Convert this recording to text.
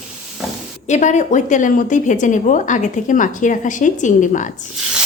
এবারে ওই তেলের মধ্যেই ভেজে নেব আগে থেকে মাখিয়ে রাখা সেই চিংড়ি মাছ।